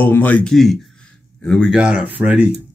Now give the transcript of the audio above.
Mikey. And then we got our Freddie.